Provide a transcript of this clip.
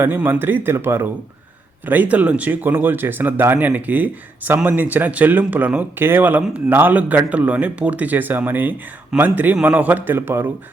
అని మంత్రి తెలిపారు. రైతుల నుంచి కొనుగోలు చేసిన ధాన్యానికి సంబంధించిన చెల్లింపులను కేవలం 4 గంటల్లోనే పూర్తి చేశామని మంత్రి మనోహర్ తెలిపారు.